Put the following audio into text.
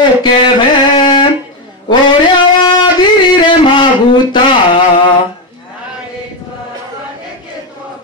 Mũkebe ũrĩa wathirire maguta.